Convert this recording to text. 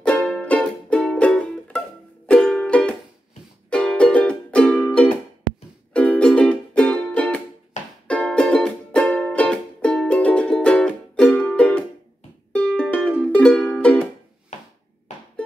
(no speech)